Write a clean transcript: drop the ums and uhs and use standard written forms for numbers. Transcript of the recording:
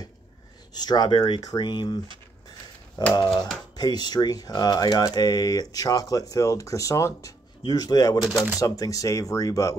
Strawberry cream pastry. I got a chocolate-filled croissant. Usually I would have done something savory, but